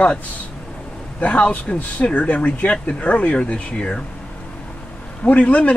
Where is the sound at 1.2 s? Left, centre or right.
Left.